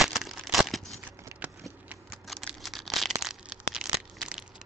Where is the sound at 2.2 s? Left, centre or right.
Centre.